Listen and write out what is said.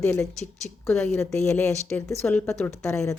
ಎಲ್ಲ ಚಿಕ್ಕ ಚಿಕ್ಕದಾಗಿರುತ್ತೆ, ಎಲೆ ಅಷ್ಟೇ ಇರುತ್ತೆ, ಸ್ವಲ್ಪ ತೊಟ್ಟು ಥರ ಇರುತ್ತೆ.